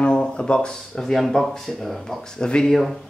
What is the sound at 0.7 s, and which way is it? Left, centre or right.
Speech, centre.